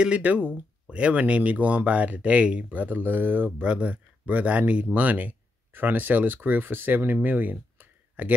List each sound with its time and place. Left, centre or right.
0.0 s speech: centre